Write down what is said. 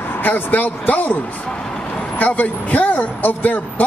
Hast thou daughters? Have a care of their